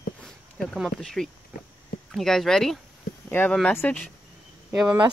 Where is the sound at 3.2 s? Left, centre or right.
Left.